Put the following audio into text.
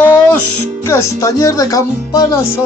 Castañer de campanas.